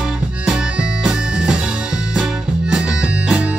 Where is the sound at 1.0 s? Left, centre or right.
Centre.